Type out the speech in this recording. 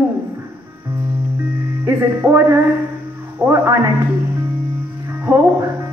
Is it order or anarchy? Hope?